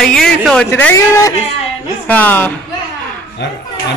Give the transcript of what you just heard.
ये सोच रहा है ये। हाँ।